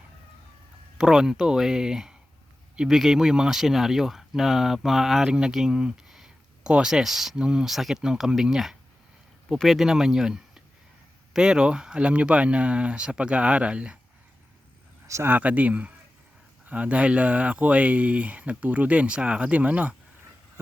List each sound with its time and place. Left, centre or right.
0.9 s speech: centre
15.0 s speech: right
15.3 s speech: right